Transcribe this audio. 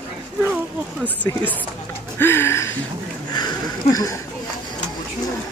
Oh, süß.